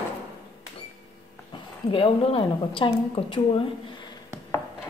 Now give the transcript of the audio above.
Cái âu nước này nó có chanh, có chua ấy.